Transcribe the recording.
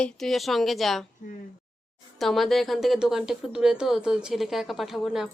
তুই ওর সঙ্গে যা। তো আমাদের এখান থেকে দোকানটা একটু দূরে, তো ছেলেকে একা পাঠাবো না।